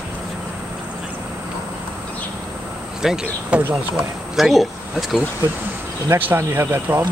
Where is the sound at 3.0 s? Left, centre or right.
Centre.